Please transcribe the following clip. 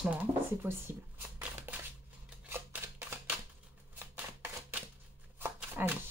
Hein, c'est possible. Allez.